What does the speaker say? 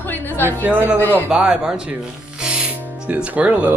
You're feeling a little vibe, aren't you? See it squirt a little.